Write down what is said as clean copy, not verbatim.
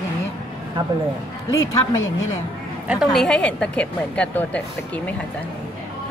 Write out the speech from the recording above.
อย่างนี้ ทับไปเลย รีดทับมาอย่างนี้เลย แล้วตรงนี้ให้เห็นตะเข็บเหมือนกับตัวตะกี้ไหมคะอาจารย์?